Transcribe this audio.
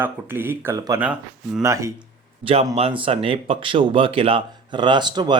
कुठलीही कल्पना नाही. ज्या माणसाने पक्ष उभा केला, राष्ट्रवादी.